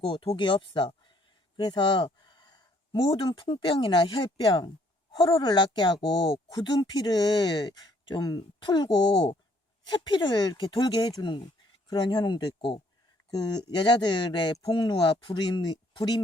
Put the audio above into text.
독이 없어. 그래서 모든 풍병이나 혈병, 허로를 낫게 하고 굳은 피를 좀 풀고 새 피를 이렇게 돌게 해주는 그런 효능도 있고, 그 여자들의 복루와 불임.